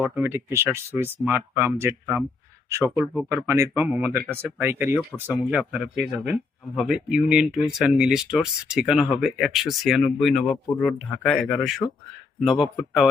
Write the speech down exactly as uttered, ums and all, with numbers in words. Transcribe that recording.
Automatic pressure switch, mud pump, jet pump, সকল প্রকার পানির পাম্প আমাদের কাছে পাইকারি ও খুচরা মূল্যে আপনারা পেয়ে যাবেন। নাম হবে union tools and mill stores. ঠিকানা হবে একশো ছিয়ানব্বই নবাবপুর রোড, ঢাকা এগারোশো, নবাবপুর টাওয়ার।